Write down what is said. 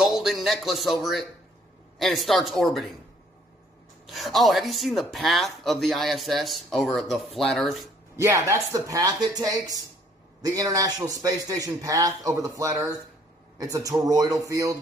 Golden necklace over it, and it starts orbiting. Oh, have you seen the path of the ISS over the flat Earth? Yeah, that's the path it takes. The International Space Station path over the flat Earth. It's a toroidal field.